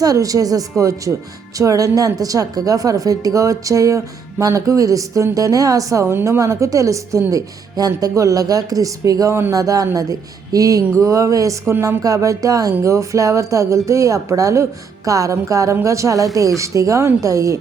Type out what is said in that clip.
Serve చేసేసుకోవచ్చు. చూడండి ఎంత చక్కగా పర్ఫెక్ట్గా వచ్చాయో. మనకు విరుస్తుంటేనే ఆ సౌండ్ మనకు తెలుస్తుంది ఎంత గుల్లగా క్రిస్పీగా ఉన్నదా అన్నది. ఈ ఇంగువ వేసుకున్నాం కాబట్టి ఆ ఇంగువ ఫ్లేవర్ తగులుతూ ఈ అప్పడాలు కారం కారంగా చాలా టేస్టీగా ఉంటాయి.